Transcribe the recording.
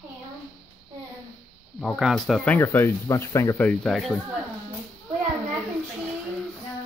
Ham and all kinds of stuff. Finger foods, a bunch of finger foods actually. We have mac and cheese.